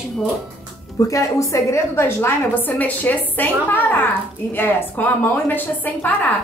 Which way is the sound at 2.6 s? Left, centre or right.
Left.